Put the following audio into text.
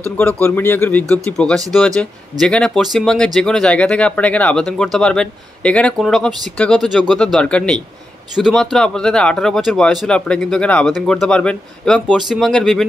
নতুন করে কর্মী নিয়োগের বিজ্ঞপ্তি প্রকাশিত হয়েছে, যেখানে পশ্চিমবঙ্গের যে কোনো জায়গা থেকে আপনারা এখানে আবেদন করতে পারবেন। এখানে কোনো রকম শিক্ষাগত যোগ্যতার দরকার নেই, শুধুমাত্র আপনাদের 18 বছর বয়স হলে আপনারা কিন্তু এখানে আবেদন করতে পারবেন এবং পশ্চিমবঙ্গের বিভিন্ন।